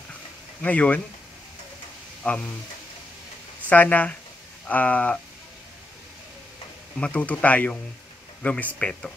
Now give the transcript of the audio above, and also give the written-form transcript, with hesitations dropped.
Ngayon, sana matuto tayong rumespeto.